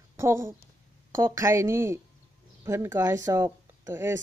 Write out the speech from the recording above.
ຂ ໄຂ່ນີ້ ເພິ່ນກໍໃຫ້ຊອກຕົວ S.